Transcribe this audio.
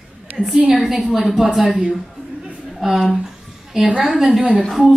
And seeing everything from like a bird's eye view. And rather than doing a cool